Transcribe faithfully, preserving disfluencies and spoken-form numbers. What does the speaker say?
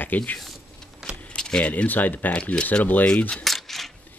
Package. And inside the package is a set of blades.